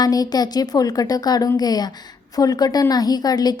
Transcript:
आणि त्याची फोलकटं काढून घेऊया. फोलकटं नाही काढली.